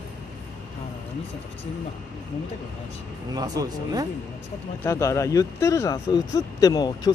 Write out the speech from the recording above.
お兄さんと普通にまあ揉めたくもないし。まあそうですよね。こういうふうに使ってもらってだから言ってるじゃん。そう映っても。